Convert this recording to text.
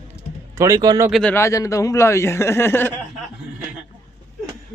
થોડીક વાર નો કીધું, રાજાને તો હુમલો આવી જાય.